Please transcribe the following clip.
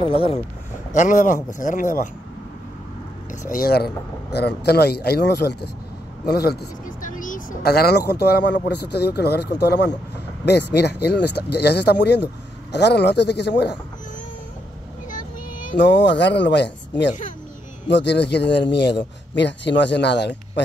Agárralo, agárralo. Agárralo de abajo, pues, agárralo de abajo. Eso, ahí agárralo, agárralo. Tenlo ahí, ahí no lo sueltes. No lo sueltes. Es que está liso. Agárralo con toda la mano, por eso te digo que lo agarres con toda la mano. ¿Ves? Mira, él no está, ya se está muriendo. Agárralo antes de que se muera. No, me da miedo. No, agárralo, vaya, miedo. Me da miedo. No tienes que tener miedo. Mira, si no hace nada, ¿ves?